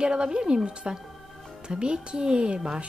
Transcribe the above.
Alabilir miyim lütfen? Tabii ki. Baş.